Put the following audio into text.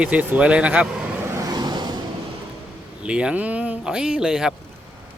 สวยๆเลยนะครับ เหลียงอ้อยเลยครับ